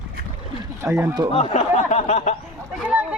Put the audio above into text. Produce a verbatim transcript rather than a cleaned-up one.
Ayan po.